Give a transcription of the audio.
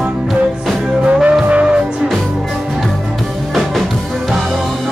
Makes it all true. But I don't